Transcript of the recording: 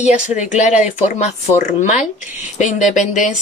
Se declara de forma formal la independencia.